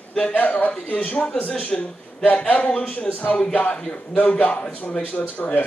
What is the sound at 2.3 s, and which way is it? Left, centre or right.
Speech, left.